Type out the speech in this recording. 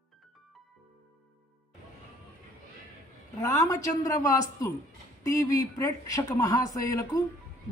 రామచంద్ర వాస్తు TV ప్రేక్షక మహాశయులకు.